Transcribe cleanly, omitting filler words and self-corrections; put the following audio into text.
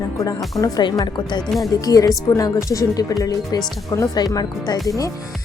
ಕೂಡ ಹಾಕ್ಕೊಂಡು ಫ್ರೈ ಮಾಡ್ಕೊತಾ ಇದ್ದೀನಿ. ಅದಕ್ಕೆ 2 ಸ್ಪೂನ್ ಆಗೋಷ್ಟು ಶುಂಠಿ ಬೆಳ್ಳುಳ್ಳಿ ಪೇಸ್ಟ್ ಹಾಕ್ಕೊಂಡು ಫ್ರೈ ಮಾಡ್ಕೊತಾ ಇದ್ದೀನಿ.